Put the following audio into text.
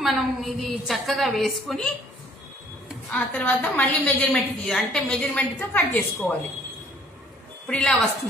మనం ఇది చక్కగా వేసుకుని ఆ తర్వాత మళ్ళీ మెజర్మెంట్ అంటే మెజర్మెంట్తో కట్ చేసుకోవాలి. ఇప్పుడు ఇలా వస్తుంది.